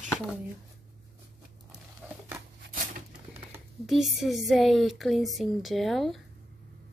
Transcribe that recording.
Show you. This is a cleansing gel.